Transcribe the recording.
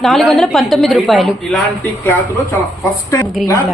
419 రూపాయలు. ఇలాంటి క్లాత్ లో చాలా first time. Green.